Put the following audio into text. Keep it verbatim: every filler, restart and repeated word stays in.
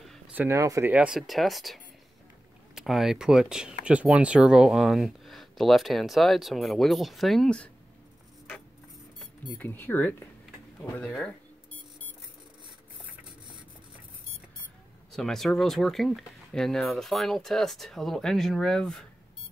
So now for the acid test, I put just one servo on the left-hand side, so I'm gonna wiggle things. You can hear it over there. So my servo's working, and now the final test, a little engine rev.